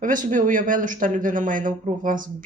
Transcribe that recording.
Ви собі уявили, що та людина має навкруг вас.